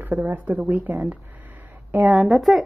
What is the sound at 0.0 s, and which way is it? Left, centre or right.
A woman's voice, right.